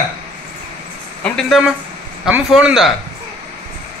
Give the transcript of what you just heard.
அம்மா இந்தாம்மா, அம்மா ஃபோன் இந்தா.